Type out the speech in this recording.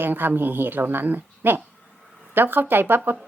งธรรมแห่งเหตุเหล่านั้นเนี่ย แล้วเข้าใจปั๊บก็